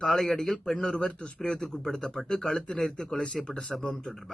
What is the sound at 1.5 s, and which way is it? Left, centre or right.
Speech, centre.